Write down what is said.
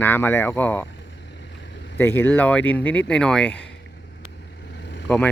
น้ำมาแล้วก็ จะเห็นรอยดินนิดๆหน่อยๆก็ไม่